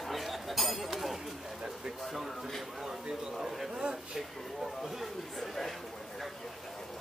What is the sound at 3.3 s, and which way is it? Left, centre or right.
Speech, centre.